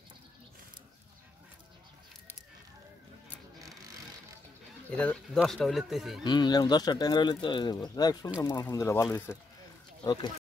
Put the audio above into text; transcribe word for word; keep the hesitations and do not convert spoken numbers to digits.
এটা দশটা হইলে। হুম, এরকম দশটা ট্যাংরা হইলে তো হয়ে যাবো। যাক সুন্দর, আলহামদুলিল্লাহ ভালো হয়েছে। ওকে।